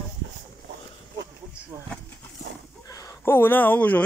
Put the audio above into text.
О, на, о, уже.